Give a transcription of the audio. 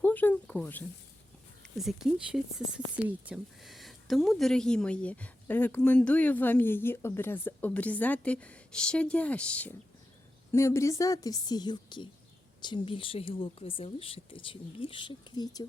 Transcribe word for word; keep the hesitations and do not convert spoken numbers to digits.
Кожен-кожен закінчується суцвіттям. Тому, дорогі мої, рекомендую вам її обрізати щадяще, не обрізати всі гілки. Чим більше гілок ви залишите, чим більше квітів.